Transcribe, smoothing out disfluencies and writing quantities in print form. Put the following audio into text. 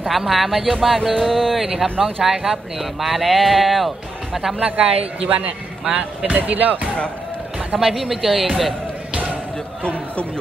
ถามหามาเยอะมากเลยนี่ครับน้องชายครับนี่มาแล้ว มาทำร่างกายกี่วันเนี่ยมาเป็นอาทิตย์แล้ว ครับ ทำไมพี่ไม่เจอเองเลย ซุ่มอยู่